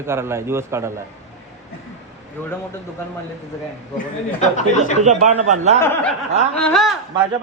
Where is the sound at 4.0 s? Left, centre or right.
Left.